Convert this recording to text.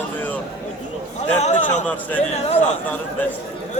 Oluyor. Dertli çalar seni, sazların besli.